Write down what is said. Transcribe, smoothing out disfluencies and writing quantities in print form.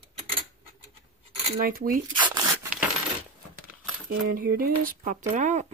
Ninth wheat. And here it is. Popped it out.